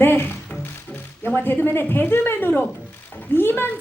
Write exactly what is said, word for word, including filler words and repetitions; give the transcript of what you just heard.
네, 영화 데드맨의 데드맨으로 이만.